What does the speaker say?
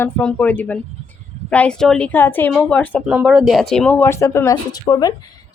Confirm করে দিবেন। প্রাইসটাও লেখা আছে, ইমো হোয়াটসঅ্যাপ নম্বরও দেওয়া আছে, ইমো হোয়াটসঅ্যাপে মেসেজ করবেন।